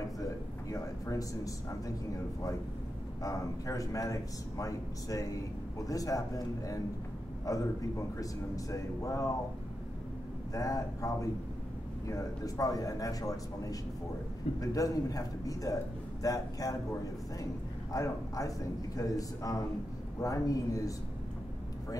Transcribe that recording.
The, you know, for instance, I'm thinking of like charismatics might say, well, this happened, and other people in Christendom say, well, that probably, you know, there's probably a natural explanation for it. But it doesn't even have to be that category of thing, I think, because what I mean is, for